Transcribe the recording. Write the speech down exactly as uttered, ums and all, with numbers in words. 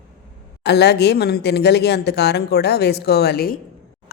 అలాగే మనం తినగలిగే అంత కారం కూడా వేసుకోవాలి.